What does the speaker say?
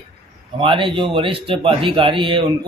हमारे जो वरिष्ठ अधिकारी है उनको।